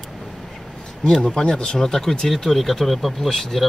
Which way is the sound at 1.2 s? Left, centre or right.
Centre.